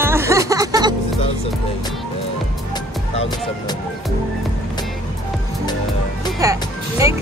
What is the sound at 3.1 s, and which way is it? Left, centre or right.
Speech, centre.